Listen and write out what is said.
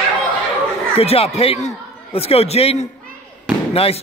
Good job, Peyton. Let's go, Jaden. Nice.